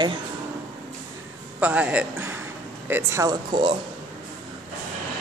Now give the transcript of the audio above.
But it's hella cool.